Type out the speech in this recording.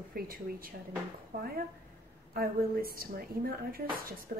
Free to reach out and inquire. I will list my email address just below.